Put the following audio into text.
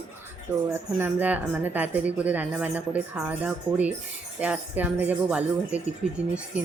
তো এখন আমরা মানে তাড়াতাড়ি করে রান্না বান্না করে খাওয়া দাওয়া করে আজকে আমরা যাব বালুরঘাটে কিছু জিনিস।